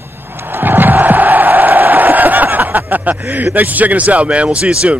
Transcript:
Thanks for checking us out, man. We'll see you soon.